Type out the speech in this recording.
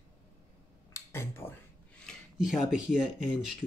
einbauen. Ich habe hier ein Stück